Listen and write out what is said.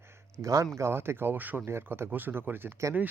গান গাওয়া থেকে অবসর নেওয়ার কথা ঘোষণা করেছেন। কেন এই